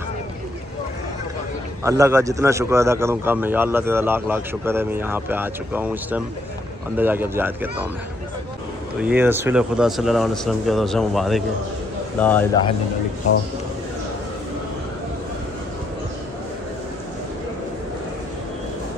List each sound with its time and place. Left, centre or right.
1.8 s speech: centre
9.0 s speech: centre